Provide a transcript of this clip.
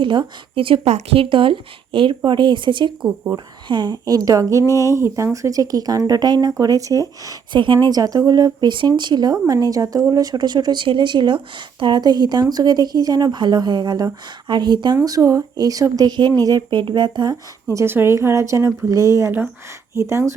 ছিল কিছু পাখির দল, এরপরে এসেছে কুকুর। হ্যাঁ, এই ডগি নিয়ে হিতাংশু যে কী কাণ্ডটাই না করেছে, সেখানে যতগুলো পেশেন্ট ছিল, মানে যতগুলো ছোট ছোট ছেলে ছিল, তারা তো হিতাংশুকে দেখেই যেন ভালো হয়ে গেল। আর হিতাংশুও এইসব দেখে নিজের পেট ব্যথা, নিজের শরীর খারাপ যেন ভুলেই গেল। হিতাংশু।